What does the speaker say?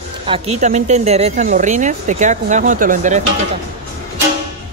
Aquí también te enderezan los rines, te queda con ganas cuando te lo enderezan, checa.